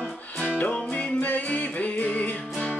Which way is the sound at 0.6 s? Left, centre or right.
Left.